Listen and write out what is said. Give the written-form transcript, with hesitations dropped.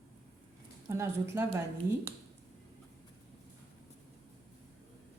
On ajoute la vanille.